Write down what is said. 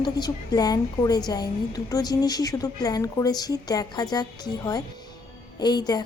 তো কিছু প্ল্যান করে যাইনি, দুটো জিনিসই শুধু প্ল্যান করেছি, দেখা যাক কি হয়। এই।